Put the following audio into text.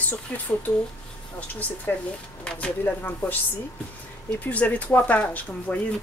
Surplus de photos. Alors, je trouve que c'est très bien. Alors, vous avez la grande poche ici. Et puis, vous avez trois pages. Comme vous voyez, une